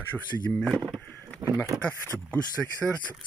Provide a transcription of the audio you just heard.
Cuf tigemmi tneqqef, tegguz taktart.